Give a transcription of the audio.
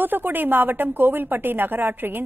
தூத்துக்குடி மாவட்டம் கோவில்பட்டி நகராட்சியின்